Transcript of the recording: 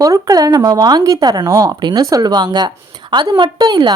பொருட்களை நம்ம வாங்கி தரணும் அப்படின்னு சொல்லுவாங்க. அது மட்டும் இல்லாம.